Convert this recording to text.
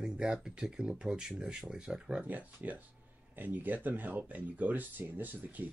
That particular approach initially, is that correct? Yes, yes. And you get them help, and you go to see, and this is the key.